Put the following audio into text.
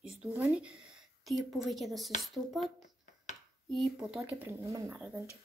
издувани, тие повеќе да се стопат и потоа ќе преминеме нареден чекор.